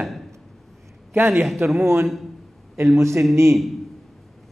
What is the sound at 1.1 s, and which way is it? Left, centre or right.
Speech, right.